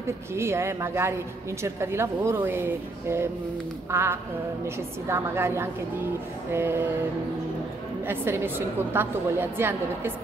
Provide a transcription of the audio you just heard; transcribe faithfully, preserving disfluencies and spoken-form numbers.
Per chi è magari in cerca di lavoro e ehm, ha eh, necessità magari anche di ehm, essere messo in contatto con le aziende, perché